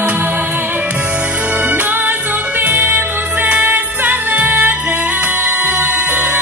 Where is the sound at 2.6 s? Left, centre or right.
Right.